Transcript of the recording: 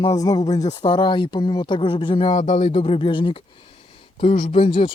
Ona znowu będzie stara i pomimo tego, że będzie miała dalej dobry bieżnik, to już będzie